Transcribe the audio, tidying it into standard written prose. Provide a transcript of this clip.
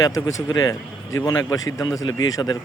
এত কিছু করে জীবনে একবার সিদ্ধান্ত ছিল বিয়ে সাদের।